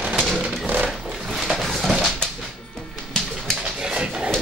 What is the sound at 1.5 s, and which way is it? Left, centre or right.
Dog, centre.